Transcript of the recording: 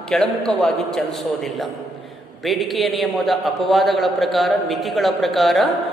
ಕೆಳಮುಖವಾಗಿ ಚಲಿಸೋದಿಲ್ಲ. ಬೇಡಿಕೆಯ ನಿಯಮದ ಅಪವಾದಗಳ ಪ್ರಕಾರ, ಮಿತಿಗಳ ಪ್ರಕಾರ.